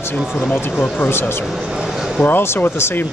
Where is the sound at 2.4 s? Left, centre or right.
Left.